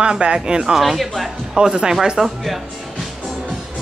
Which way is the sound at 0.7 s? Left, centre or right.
Centre.